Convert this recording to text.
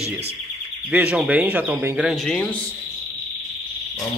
Dias. Vejam bem, já estão bem grandinhos. Vamos